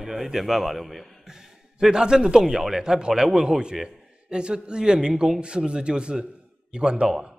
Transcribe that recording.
一点办法都没有。所以他真的动摇了，他跑来问后学，说日月明功是不是就是一贯道啊？